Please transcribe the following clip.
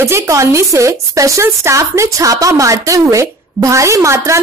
जे colony से special staff ने छापा मारते हुए भारी मात्रा।